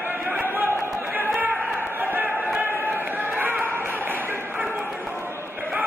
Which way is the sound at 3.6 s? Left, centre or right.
Right.